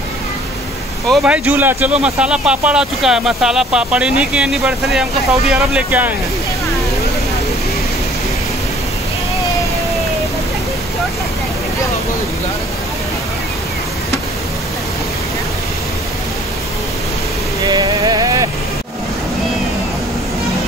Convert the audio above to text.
ओ भाई झूला, चलो मसाला पापड़ आ चुका है। मसाला पापड़ इन्हीं की एनिवर्सरी हमको सऊदी अरब लेके आए हैं। ये।